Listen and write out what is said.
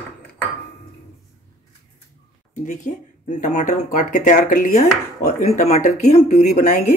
देखिए, इन टमाटर को काट के तैयार कर लिया है और इन टमाटर की हम प्यूरी बनाएंगे।